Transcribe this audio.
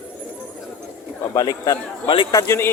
Pabaliktad. Baliktad yun.